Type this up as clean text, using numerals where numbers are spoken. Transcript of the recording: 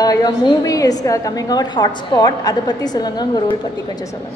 Your movie is coming out, Hotspot. அதை பற்றி சொல்லுங்கள், உங்கள் ரோல் பற்றி கொஞ்சம் சொல்லுங்கள்.